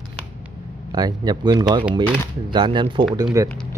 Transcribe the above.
Đây, nhập nguyên gói của Mỹ, dán nhãn phụ tiếng Việt.